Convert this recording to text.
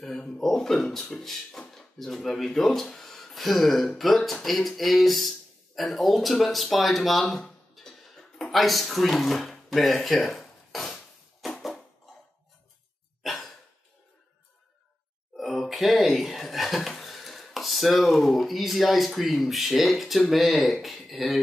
opened, which isn't very good. But it is an Ultimate Spider-Man ice cream maker. Okay, so easy ice cream shake to make.